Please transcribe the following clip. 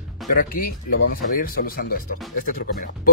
Pero aquí lo vamos a abrir solo usando esto. Este truco, mira.